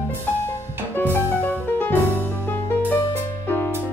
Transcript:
(no speech)